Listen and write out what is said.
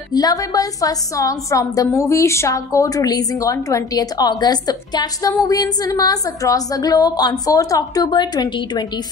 Lovable first song from the movie Shahkot releasing on 20th August. Catch the movie in cinemas across the globe on 4th October 2024.